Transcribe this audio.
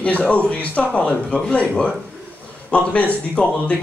Is overigens toch wel een probleem hoor. Want de mensen die komen.